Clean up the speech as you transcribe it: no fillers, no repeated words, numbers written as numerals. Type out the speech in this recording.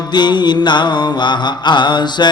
Medina.